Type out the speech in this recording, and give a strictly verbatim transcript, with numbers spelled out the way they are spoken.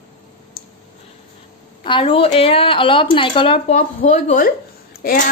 আৰু এয়া অলপ নাৰিকলৰ পপ হৈ গ'ল। এয়া।